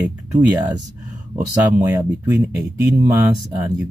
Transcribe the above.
Take 2 years or somewhere between 18 months and you.